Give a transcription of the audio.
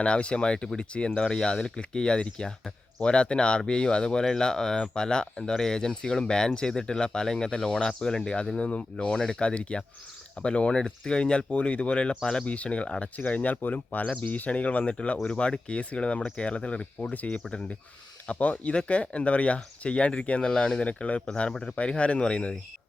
അനാവശ്യമായിട്ട് പിടിച്ച് എന്താ പറയുക അതിൽ ക്ലിക്ക് ചെയ്യാതിരിക്കുക. പോരാത്തിന് RBIയോ അതുപോലെയുള്ള പല എന്താ പറയുക ഏജൻസികളും ബാൻ ചെയ്തിട്ടുള്ള പല ഇങ്ങനത്തെ ലോൺ ആപ്പുകളുണ്ട്. അതിൽ നിന്നും ലോൺ എടുക്കാതിരിക്കുക. അപ്പോൾ ലോൺ എടുത്തു കഴിഞ്ഞാൽ പോലും ഇതുപോലെയുള്ള പല ഭീഷണികൾ, അടച്ചു കഴിഞ്ഞാൽ പോലും പല ഭീഷണികൾ വന്നിട്ടുള്ള ഒരുപാട് കേസുകൾ നമ്മുടെ കേരളത്തിൽ റിപ്പോർട്ട് ചെയ്യപ്പെട്ടിട്ടുണ്ട്. അപ്പോൾ ഇതൊക്കെ എന്താ പറയുക ചെയ്യാണ്ടിരിക്കുക എന്നുള്ളതാണ് ഇതിനൊക്കെയുള്ള ഒരു പ്രധാനപ്പെട്ട ഒരു പരിഹാരം എന്ന് പറയുന്നത്.